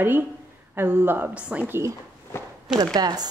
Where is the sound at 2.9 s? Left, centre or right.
Right.